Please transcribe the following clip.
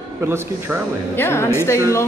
But let's keep traveling. It's human Yeah, and stay nature.